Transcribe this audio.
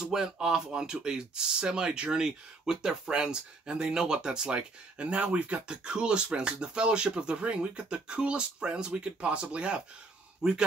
Went off onto a semi-journey with their friends, and they know what that's like. And now we've got the coolest friends in the Fellowship of the Ring. We've got the coolest friends we could possibly have. We've got